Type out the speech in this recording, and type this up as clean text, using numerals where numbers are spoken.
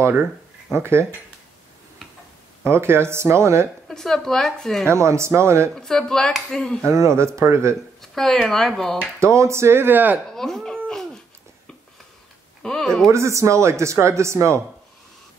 Water. Okay. Okay, I'm smelling it. What's that black thing? Emma, I'm smelling it. What's that black thing? I don't know, that's part of it. It's probably an eyeball. Don't say that! What does it smell like? Describe the smell.